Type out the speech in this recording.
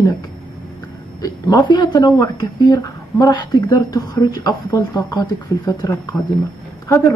ما فيها تنوع كثير، ما راح تقدر تخرج أفضل طاقاتك في الفترة القادمة. هذا.